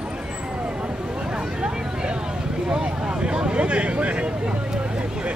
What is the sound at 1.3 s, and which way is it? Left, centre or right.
Vehicle, right.